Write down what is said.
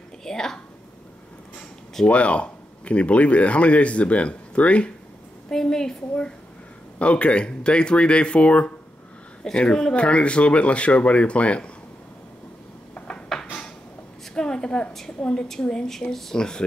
Yeah. Well, can you believe it? How many days has it been? 3? Maybe 4. Okay, day 3, day 4. Andrew, turn it just a little bit and let's show everybody your plant. It's going like about 1 to 2 inches. Let's see.